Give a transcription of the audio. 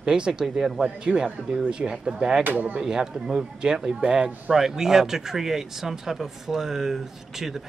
Basically, then what you have to do is you have to bag a little bit. You have to move gently, bag. Right. We have to create some type of flow to the